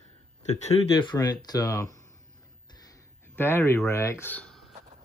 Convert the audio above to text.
The two different battery racks.